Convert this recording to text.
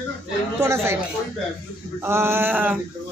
थोड़ा साइड।